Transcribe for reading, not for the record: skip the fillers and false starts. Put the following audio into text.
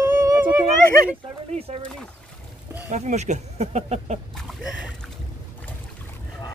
It's okay, I release, I release, I release. ما في مشكلة.